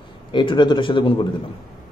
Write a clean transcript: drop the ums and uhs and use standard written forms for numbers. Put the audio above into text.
এই টুটা দুটোর সাথে গুণ করে দিলাম।